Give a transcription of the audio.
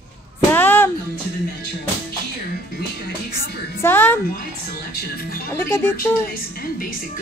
Sam! Come to the Metro. Here, we got you covered. Sam! Wide selection of quality Halika dito. Merchandise and basic.